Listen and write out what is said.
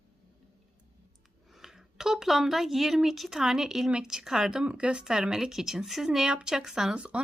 Toplamda 22 tane ilmek çıkardım göstermelik için. Siz ne yapacaksanız.